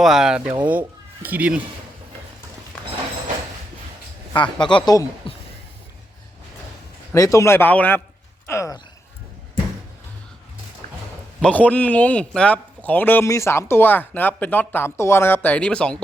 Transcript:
ว่าเดี๋ยวขี้ดิน อ่ะแล้วก็ตุ้ม อันนี้ตุ้มไรเบานะครับ บางคนงงนะครับ ของเดิมมี 3 ตัวนะครับ เป็นน็อต3ตัวนะครับ แต่อันนี้เป็น2